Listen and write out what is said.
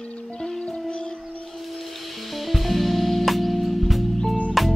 (no speech)